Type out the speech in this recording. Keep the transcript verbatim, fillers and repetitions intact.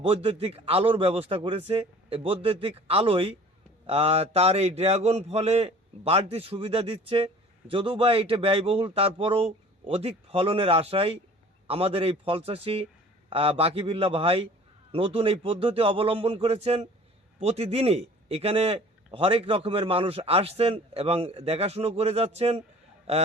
বৈদ্যুতিক আলোর ব্যবস্থা করেছে। এই বৈদ্যুতিক আলোই আহ, তার এই ড্রাগন ফলে বাড়তি সুবিধা দিচ্ছে। যদিও বা এটা ব্যয়বহুল, তারপরেও অধিক ফলনের আশায় আমাদের এই ফল চাষি বাকিবিল্লা ভাই নতুন এই পদ্ধতি অবলম্বন করেছেন। প্রতিদিনই এখানে হরেক রকমের মানুষ আসছেন এবং দেখাশুনো করে যাচ্ছেন।